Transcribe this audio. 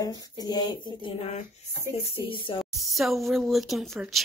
58, 59, 60. So we're looking for.